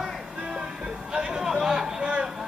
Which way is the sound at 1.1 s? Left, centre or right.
Centre.